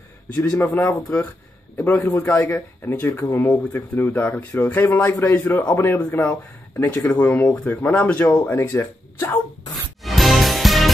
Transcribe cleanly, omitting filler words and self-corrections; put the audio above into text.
Dus jullie zien mij vanavond terug. Ik bedank jullie voor het kijken. En ik check jullie gewoon morgen weer terug met een nieuwe dagelijkse video. Geef een like voor deze video, abonneer op dit kanaal. En ik check jullie gewoon morgen terug. Mijn naam is Joe en ik zeg ciao!